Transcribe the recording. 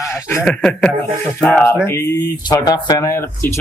আসলেন, আর এই ছটা ফ্যানের পিছনে।